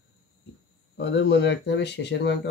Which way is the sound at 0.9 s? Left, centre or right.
Left.